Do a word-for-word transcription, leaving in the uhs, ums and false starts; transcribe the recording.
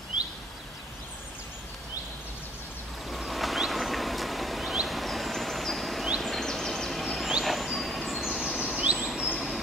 (no speech)